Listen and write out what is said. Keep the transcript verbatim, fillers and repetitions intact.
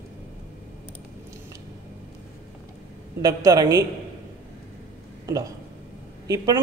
Depth ഇറങ്ങി ഉണ്ടോ? ഇപ്പോഴും.